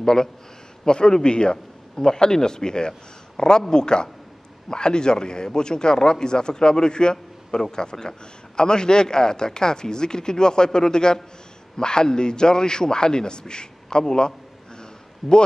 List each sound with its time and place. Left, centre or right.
0.0 s a man's voice: centre
2.0 s a man's voice: centre
14.8 s a sound: left